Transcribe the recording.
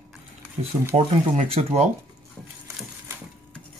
It's important to mix it well.